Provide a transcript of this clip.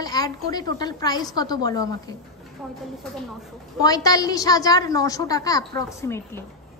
Add করে total price কত বলো আমাকে? 45,900। 45,900 টাকা অ্যাপ্রক্সিমেটলি।